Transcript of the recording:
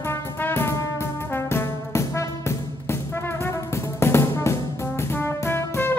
(no speech)